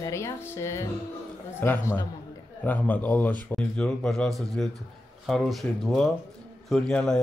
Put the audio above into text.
Yaxshi. Rahmat. Tomonga. Rahmat, Alloh shifo. Пожалуйста, сделайте хороший дуо. Ko'rganlar.